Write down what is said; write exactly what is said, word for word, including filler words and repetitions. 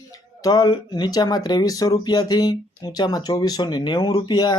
તલ નીચામાં ત્રેવીસો રૂપિયાથી ઊંચામાં ચોવીસો ને નેવું રૂપિયા.